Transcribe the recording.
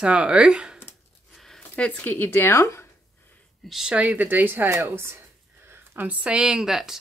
So let's get you down and show you the details. I'm seeing that